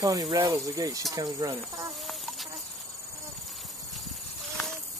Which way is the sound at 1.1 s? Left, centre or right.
Right.